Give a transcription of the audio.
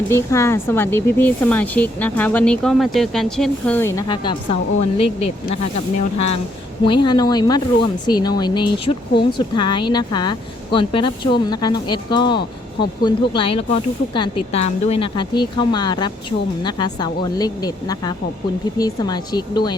สดีค่ะ สวัสดีพี่ๆสมาชิกนะคะ วันนี้ก็มาเจอกันเช่นเคยนะคะ กับเสาโอนเลขเด็ดนะคะ กับแนวทางหวยฮานอยมัดรวม4นอยในชุดโค้งสุดท้ายนะคะ ก่อนไปรับชมนะคะน้องเอสก็ขอบคุณทุกไลค์แล้วก็ทุกๆการติดตามด้วยนะคะ ที่เข้ามารับชมนะคะเสาโอนเลขเด็ดนะคะ ขอบคุณพี่ๆสมาชิกด้วย